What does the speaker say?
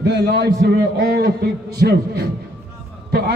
Their lives are all a big joke. But